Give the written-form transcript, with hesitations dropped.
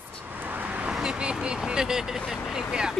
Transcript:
Yeah.